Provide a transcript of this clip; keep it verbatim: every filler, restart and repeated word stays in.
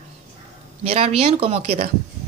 Mirar bien cómo queda.